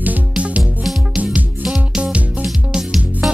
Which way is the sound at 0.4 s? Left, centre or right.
Right.